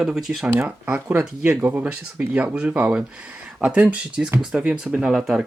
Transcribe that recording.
Do wyciszania, a akurat jego, wyobraźcie sobie, ja używałem. A ten przycisk ustawiłem sobie na latarkę.